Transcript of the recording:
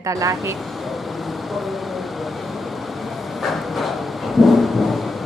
आला आहे.